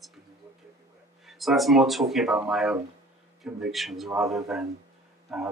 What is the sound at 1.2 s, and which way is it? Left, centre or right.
Speech, centre.